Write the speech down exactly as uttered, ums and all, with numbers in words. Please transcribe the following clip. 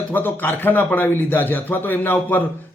અથવા તો કારખાના પડાવી લીધા છે, અથવા તો એમના ઉપર.